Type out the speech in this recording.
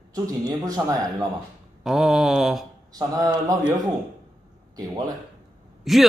周亲戚不是上他家去了吗？哦。上他老岳父给我嘞。岳。